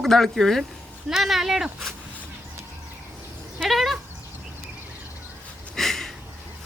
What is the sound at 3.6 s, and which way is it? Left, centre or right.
Speech, centre.